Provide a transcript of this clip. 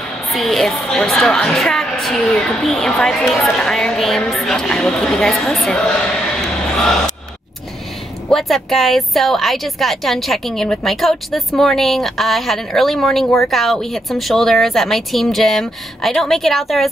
See if we're still on track to compete in 5 weeks at the Iron Games. I will keep you guys posted. What's up, guys? So I just got done checking in with my coach this morning. I had an early morning workout. We hit some shoulders at my team gym. I don't make it out there as